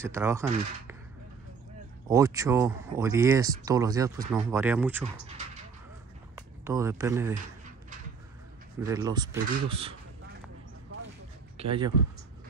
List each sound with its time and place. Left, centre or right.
0.0 s speech: centre
2.0 s speech: centre
6.3 s speech: centre
8.8 s speech: centre
11.5 s a man's voice: centre